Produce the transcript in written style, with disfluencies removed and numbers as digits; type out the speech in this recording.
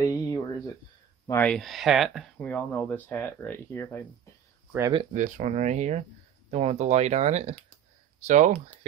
Where is it? My hat. We all know this hat right here. If I grab it, this one right here, the one with the light on it. So, if